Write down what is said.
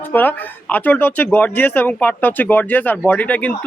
করা। আঁচলটা হচ্ছে গর্জিয়াস এবং পাটটা হচ্ছে গর্জিয়াস, আর বডিটা কিন্তু।